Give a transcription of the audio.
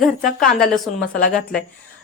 घरचा कांदा लसूण मसाला घातलाय.